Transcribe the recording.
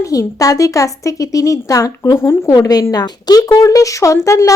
তাদের কাছ থেকে তিনি দান গ্রহণ করবেন না। কি করলে সন্তান লাভ?